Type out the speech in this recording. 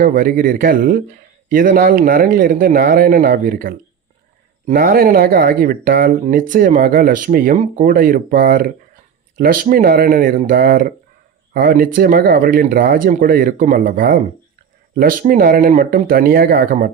வருகிறீர்கள். இதனால் நரனிலிருந்து நாராயணன் ஆவீர்கள். நாராயணனாக ஆகிவிட்டால் நிச்சயமாக லட்சுமியும் கூட இருப்பார். லட்சுமி நாராயணன் இருந்தார், நிச்சயமாக அவர்களின் ராஜ்யம் கூட இருக்கும் அல்லவா? லட்சுமி நாராயணன் மட்டும் தனியாக ஆக மாட்டார்.